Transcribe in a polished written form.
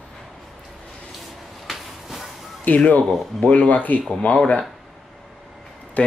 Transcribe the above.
Y luego vuelvo aquí como ahora.